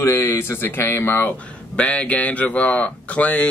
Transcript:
Days since it came out. Bang Gang Javar, Clean.